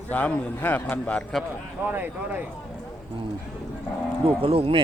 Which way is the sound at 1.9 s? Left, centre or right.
Right.